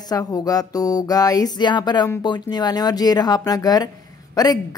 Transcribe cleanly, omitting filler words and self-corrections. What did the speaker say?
ऐसा होगा। तो गाइस यहाँ पर हम पहुंचने वाले हैं और ये रहा अपना घर। अरे।